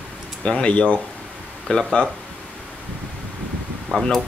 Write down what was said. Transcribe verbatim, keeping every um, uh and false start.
Gắn này vô cái laptop, bấm nút.